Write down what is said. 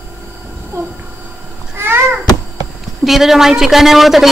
जी तो जो हमारी चिकन है वो।